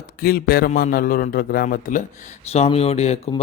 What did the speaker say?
கீழ் பேரமாநல்லூர்ன்ற கிராமத்தில் சுவாமியோடைய கும்ப.